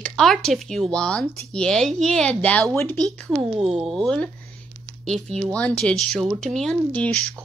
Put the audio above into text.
Art if you want. Yeah, that would be cool. If you wanted, show it to me on Discord.